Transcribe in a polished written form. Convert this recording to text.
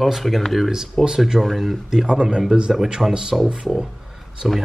What else we're going to do is also draw in the other members that we're trying to solve for. So we